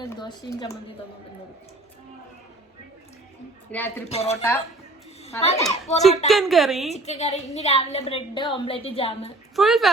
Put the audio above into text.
ദോശയും ചമ്മന്തി തന്നു. രാത്രി parotta. Chicken curry. Chicken curry. ഇനി രാവിലെ bread omelette jam. Full.